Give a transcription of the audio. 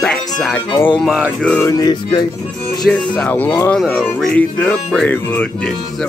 Backside. Oh my goodness gracious, I wanna read the Brave Edition. So